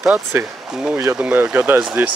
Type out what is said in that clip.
Ну, я думаю, года здесь.